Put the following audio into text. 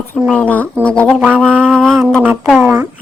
இன்னைக்கு எதிர்பாராத அந்த நட்பு வரும்.